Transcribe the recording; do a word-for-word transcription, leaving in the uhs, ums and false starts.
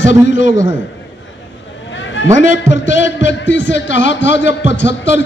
सभी लोग हैं। मैंने प्रत्येक व्यक्ति से कहा था जब पचहत्तर।